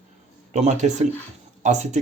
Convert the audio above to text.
Domatesin asiti.